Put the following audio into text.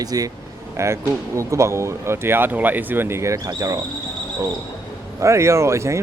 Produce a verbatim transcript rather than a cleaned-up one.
အေးအဲကိုကိုကိုဘာကိုတရားအထုတ်လိုက် အေးဆေးပဲနေခဲ့တဲ့ခါကျတော့ဟိုအဲ့ဒါတွေကတော့အရင်။